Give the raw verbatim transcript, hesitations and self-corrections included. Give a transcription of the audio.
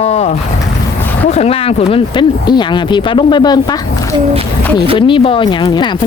โอ้ข้างล่างผุนมันเป็นอีหยังอ่ะพี่ปะลงไปเบิ่งปะ นี่เพิ่นมีบ่อหยังเนี่ยน้ำเพิ่น.